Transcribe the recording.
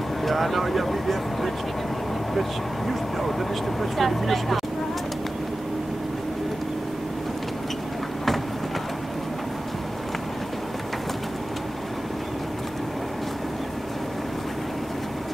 Ja, nou ja, we have Dutch, no, dat is de Dutch for the musical.